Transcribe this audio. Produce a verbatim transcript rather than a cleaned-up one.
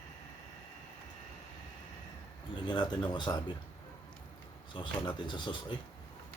Lagyan natin ng wasabi. Sauce natin sa sauce eh.